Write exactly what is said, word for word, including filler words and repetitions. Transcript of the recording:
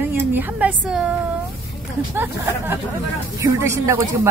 언니 한 말씀. 귤 드신다고 지금.